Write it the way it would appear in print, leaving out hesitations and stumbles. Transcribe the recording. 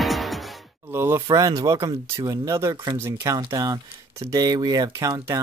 Alola friends, welcome to another Crimson Countdown. Today we have Countdown.